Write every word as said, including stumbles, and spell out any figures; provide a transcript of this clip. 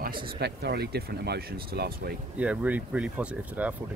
I suspect thoroughly different emotions to last week. Yeah, really, really positive today. I thought the